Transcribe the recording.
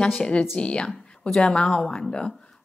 像写日记一样，我觉得蛮好玩的。